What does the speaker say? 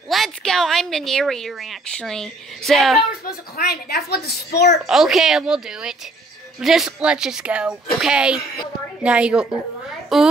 Let's go. I'm the narrator, actually. So I thought we were supposed to climb it. That's what the sport. Okay, we'll do it. Let's just go, okay? Now you go. Ooh.